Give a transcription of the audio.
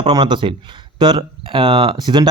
प्रमाणात असेल तर सीझन.